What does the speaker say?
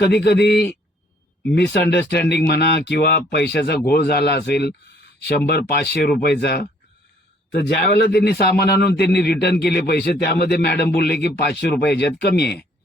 कधी कधी मिसअंडरस्टँडिंग म्हणा किंवा पैशाचा घोळ झाला असेल 100-500 रुपयाचा, तर ज्यावेळेला त्यांनी सामान आणून त्यांनी रिटर्न केले पैसे, त्यामध्ये मॅडम बोलले की 500 रुपये याच्यात कमी आहे.